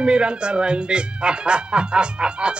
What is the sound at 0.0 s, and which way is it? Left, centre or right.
Speech, right.